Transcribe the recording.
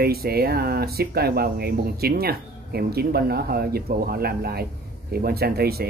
Sẽ ship cây vào ngày mùng 9 nha. Ngày mùng 9 bên đó dịch vụ họ làm lại thì bên Santee sẽ.